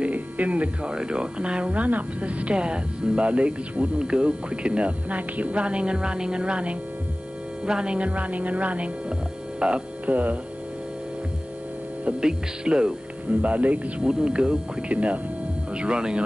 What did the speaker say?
In the corridor. And I run up the stairs. And my legs wouldn't go quick enough. And I keep running and running and running. Running and running and running. Up a big slope, and my legs wouldn't go quick enough. I was running and